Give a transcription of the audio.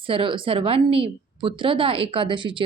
सर्वांनी पुत्रदा एकादशीचे.